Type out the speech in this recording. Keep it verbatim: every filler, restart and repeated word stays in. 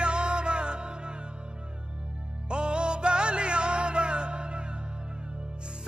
Over. Oh, Bali over.